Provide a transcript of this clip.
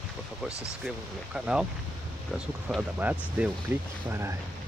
Por favor, se inscreva no meu canal, Brazuca Fora da Matriz, dê um clique para